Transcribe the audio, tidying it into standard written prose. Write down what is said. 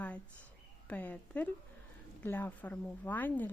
Петель для формування.